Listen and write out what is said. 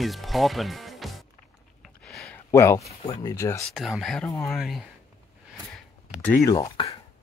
Is popping. Well, let me just, how do I delock?